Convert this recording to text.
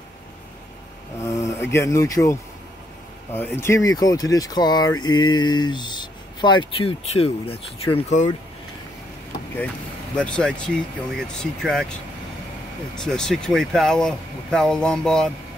Again, neutral. Interior code to this car is 522. That's the trim code. Okay, left side seat, you only get the seat tracks. It's a six-way power with power lumbar.